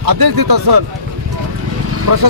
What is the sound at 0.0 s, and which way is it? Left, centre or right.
Speech, right.